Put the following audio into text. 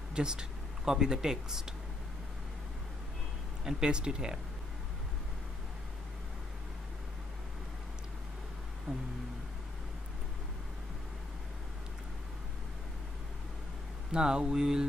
Just copy the text and paste it here. Now we will